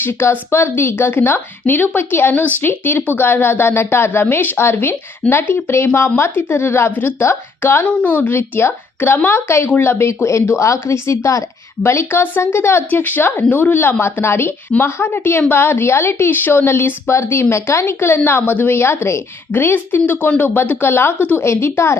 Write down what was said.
ಸ್ಪರ್ಧಿ ಗಗನ, ನಿರೂಪಕಿ ಅನುಶ್ರೀ, ತೀರ್ಪುಗಾರರಾದ ನಟ ರಮೇಶ್ ಅರವಿಂದ್, ನಟಿ ಪ್ರೇಮ ಮತ್ತಿತರರ ವಿರುದ್ಧ ಕಾನೂನು ರೀತ್ಯ ಕ್ರಮ ಕೈಗೊಳ್ಳಬೇಕು ಎಂದು ಆಗ್ರಹಿಸಿದ್ದಾರೆ. ಬಳಿಕ ಸಂಘದ ಅಧ್ಯಕ್ಷ ನೂರುಲ್ಲಾ ಮಾತನಾಡಿ, ಮಹಾನಟಿ ಎಂಬ ರಿಯಾಲಿಟಿ ಶೋನಲ್ಲಿ ಸ್ಪರ್ಧಿ ಮೆಕ್ಯಾನಿಕ್ಗಳನ್ನ ಮದುವೆಯಾದರೆ ಗ್ರೀಸ್ ತಿಂದುಕೊಂಡು ಬದುಕಲಾಗದು ಎಂದಿದ್ದಾರೆ.